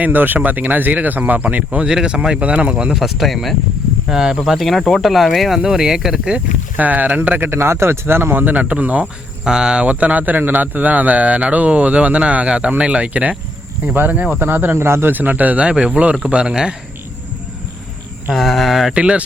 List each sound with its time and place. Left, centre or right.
0.0 s speech: right
1.9 s speech: centre
5.5 s speech: centre
6.7 s speech: right
18.3 s speech: centre
18.9 s speech: centre